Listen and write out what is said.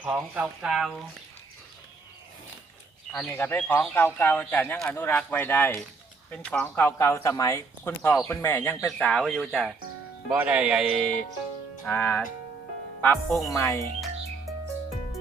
ของเก่าๆ อันนี้ก็เป็นของเก่าๆจ้ะยังอนุรักษ์ไว้ได้ เป็นของเก่าๆสมัยคุณพ่อคุณแม่ยังเป็นสาวอยู่จ้ะ บ่ได้ ปรับปรุงใหม่